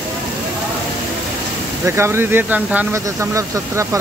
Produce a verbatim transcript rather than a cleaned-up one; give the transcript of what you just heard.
Recovery rate अंठानवे दशमलव सत्रह।